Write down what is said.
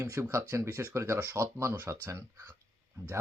হিমশিম খাচ্ছেন, বিশেষ করে যারা সৎ মানুষ আছেন।